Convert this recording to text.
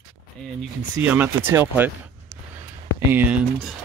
And you can see I'm at the tailpipe, and